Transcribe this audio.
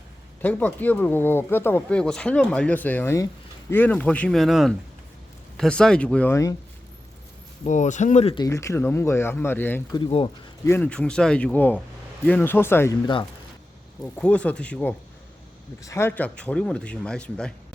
대극박 띄어불고 뼈다고 빼고 살만 말렸어요. 얘는 보시면은 대사이즈고요. 뭐 생머리일 때 1kg 넘은 거예요, 한 마리에. 그리고 얘는 중 사이즈고 얘는 소 사이즈입니다. 구워서 드시고 이렇게 살짝 조림으로 드시면 맛있습니다.